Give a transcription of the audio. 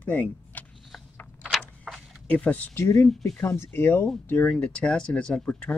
Thing. If a student becomes ill during the test and is